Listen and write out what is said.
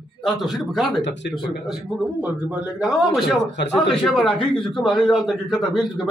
دا تفصیل پکار دی. تفصیل پکار دی. موږ لیکن هغه شی به راکېږي چې کوم هغې هلته کې کته ویل.